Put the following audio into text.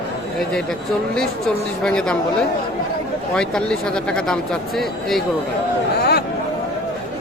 এই যে এটা 40, 40 ভেঙে দাম বলে 45,000 টাকা দাম চাচ্ছে এই গরুটা।